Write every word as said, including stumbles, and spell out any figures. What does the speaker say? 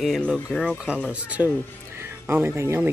In little girl colors too. Only thing you only